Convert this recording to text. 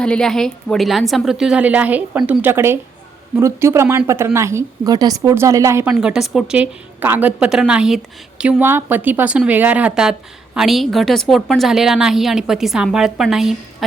झालेले आहे, वडिलांचा मृत्यू झालेला आहे, पण तुमच्याकडे मृत्यू प्रमाणपत्र नाही, घटस्फोट झालेला आहे पण घटस्फोटचे कागदपत्र नाहीत, किंवा पतीपासून वेगळा राहतात आणि घटस्फोट पण झालेला नाही आणि पती सांभाळत पण नाही.